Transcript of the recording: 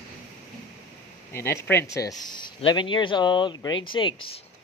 And that's Princess, 11 years old, grade 6.